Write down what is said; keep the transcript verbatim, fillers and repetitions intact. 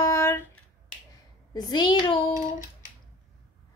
Zero.